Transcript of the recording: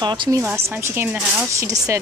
Talked to me last time she came in the house. She just said,